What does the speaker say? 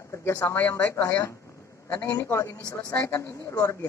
Kerjasama yang baik lah ya. Karena ini kalau ini selesai kan ini luar biasa.